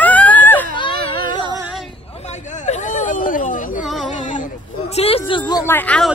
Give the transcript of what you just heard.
Oh my God. Tears just look like I don't.